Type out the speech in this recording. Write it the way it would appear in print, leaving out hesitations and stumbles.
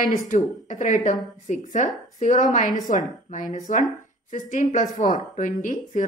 Minus 2 എത്ര കിട്ടും? 6. 0 minus 1 minus 1. 16 plus 4 20. 0.